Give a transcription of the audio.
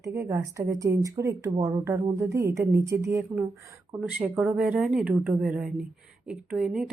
থেকে গাছটাকে চেঞ্জ করে একটু বড়োটার মধ্যে দিই। এটা নিচে দিয়ে কোনো কোনো শেকড়ও বেরোয়নি, রুটও বেরোয়নি। একটু এনে।